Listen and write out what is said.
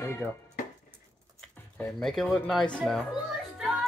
There you go. Okay, make it look nice now.